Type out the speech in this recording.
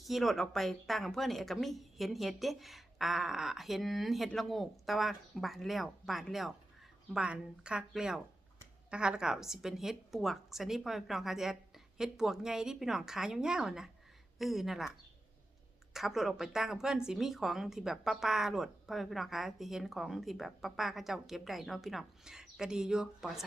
ขี่รถออกไปต่างอำเภอนี่แอดก็มีเห็นเห็ดเด้ เห็นเห็ดละโงก แต่ว่าบานแล้ว บานแล้ว บานคักแล้วนะคะ แล้วก็สิเป็นเห็ดปวกซั้นนี่พ่อแม่พี่น้องคะ ที่แอด เห็ดปวกใหญ่เด้พี่น้อง ขายาวๆ นะ เออ นั่นล่ะ ขับรถออกไปต่างอำเภอสิมีของที่แบบป่าๆ โลด พ่อแม่พี่น้องคะ สิเห็นของที่แบบป่าๆ เขาเจ้าเก็บได้เนาะพี่น้อง ก็ดีอยู่ ปลอดส